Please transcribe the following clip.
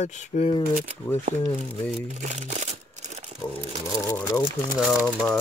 Spirit within me. O Lord, open thou my